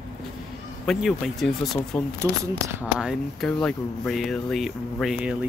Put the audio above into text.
When you're waiting for something, doesn't time go like really, really